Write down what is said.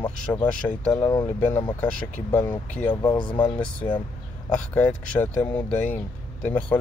המחשבה שהייתה לנו לבין המכה שקיבלנו, כי עבר זמן מסוים. אך כעת כשאתם מודעים, אתם יכולים.